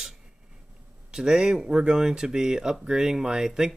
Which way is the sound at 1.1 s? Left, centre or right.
Centre.